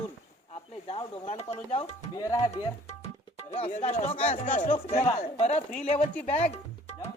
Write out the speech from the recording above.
आपले जाव डोंगराला पळून जाऊ. बिअर आहे, बिअर. अरे, असका स्टॉक आहे, असका स्टॉक. परत 3 लेवलची बॅग.